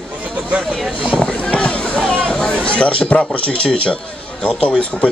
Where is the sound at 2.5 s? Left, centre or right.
Left.